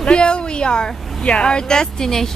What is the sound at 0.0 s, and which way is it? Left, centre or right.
Speech, left.